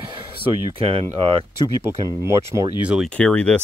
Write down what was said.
So you can, two people can much more easily carry this.